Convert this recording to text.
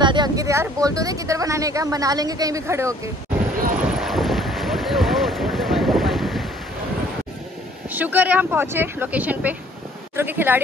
अरे अंकित यार बोल तो दे किधर बनाने का, हम बना लेंगे कहीं भी खड़े होके। शुक्र है हम पहुंचे लोकेशन पे। के खिलाड़ी।